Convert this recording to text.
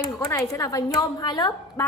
Của con này sẽ là vành nhôm hai lớp.